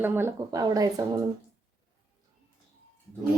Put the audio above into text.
मला खूप आवडायचा म्हणून.